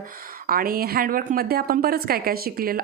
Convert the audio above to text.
आणि हँडवर्कमध्ये आपण बरंच काय काय शिकलेलो.